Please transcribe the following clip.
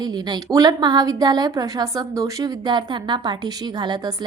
नाही. उलट महाविद्यालय प्रशासन दोषी विद्यार्थ्यांना पाठीशी घालत असल्याचे.